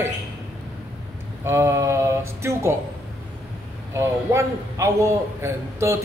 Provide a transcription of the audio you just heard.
Still got 1 hour and 30.